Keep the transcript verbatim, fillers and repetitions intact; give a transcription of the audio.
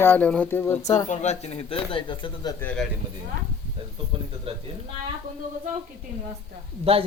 आल्यावर होते बरं चला. तू पण राहशील इथं, जायचं असलं तर जाते गाडीमध्ये, तू पण इथंच राहशील. नाही, आपण दोघं जाऊ की तीन वाजता. दाजी.